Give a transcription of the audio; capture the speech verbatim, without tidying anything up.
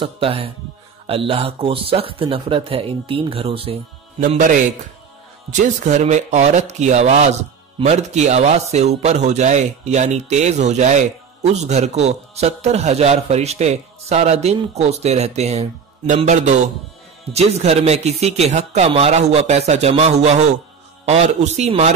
सकता है। अल्लाह को सख्त नफरत है इन तीन घरों से। नंबर एक, जिस घर में औरत की आवाज मर्द की आवाज से ऊपर हो जाए यानी तेज हो जाए, उस घर को सत्तर हजार फरिश्ते सारा दिन कोसते रहते हैं। नंबर दो, जिस घर में किसी के हक का मारा हुआ पैसा जमा हुआ हो और उसी मारे।